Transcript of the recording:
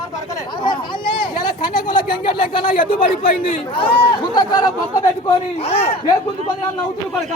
ఇలా కన్యకుల గెంగెట్ లెక్కన ఎద్దు పడిపోయింది. గుంతకాడ బొక్క పెట్టుకొని గుంజుకొని నవ్వుతులు కొడక.